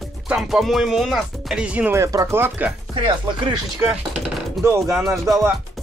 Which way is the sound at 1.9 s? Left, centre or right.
Right.